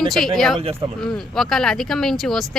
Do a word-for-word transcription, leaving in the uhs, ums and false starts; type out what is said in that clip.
కఠినంగా అమలు చేస్తామండి. ఉమ్, ఒకవేళ అధిగమించి వస్తే.